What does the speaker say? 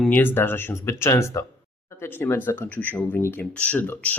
Nie zdarza się zbyt często. Ostatecznie mecz zakończył się wynikiem 3-3.